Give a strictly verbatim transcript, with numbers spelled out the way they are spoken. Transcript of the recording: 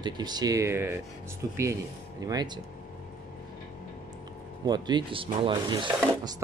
Эти все ступени, понимаете? Вот, видите, смола здесь осталась.